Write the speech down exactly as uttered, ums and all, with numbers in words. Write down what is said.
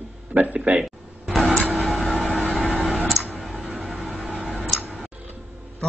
بس كفاية.